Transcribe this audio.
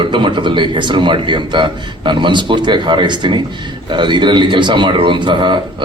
ದೊಡ್ಡ ಮಟ್ಟದಲ್ಲಿ ಹೆಸರು ಮಾಡಲಿ ಅಂತ ನಾನು ಮನಸ್ಫೂರ್ತಿಯಾಗಿ ಹಾರೈಸ್ತೀನಿ. ಇದರಲ್ಲಿ ಕೆಲಸ ಮಾಡಿರುವಂತಹ.